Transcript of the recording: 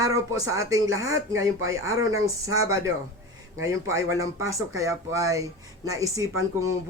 Araw po sa ating lahat. Ngayon po ay araw ng Sabado. Ngayon po ay walang pasok kaya po ay naisipan kong